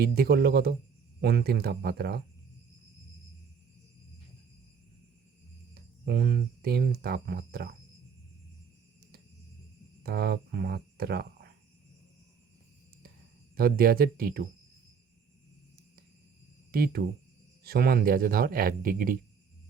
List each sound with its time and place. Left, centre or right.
0.0 s speech: right
5.7 s speech: right
10.0 s speech: right
13.6 s speech: right
16.7 s speech: right